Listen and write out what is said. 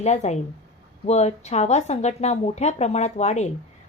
जाईल व छावा संघटना मोठ्या प्रमाणात वाढेल.